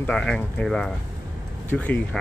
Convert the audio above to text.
Ta ăn hay là trước khi hạ.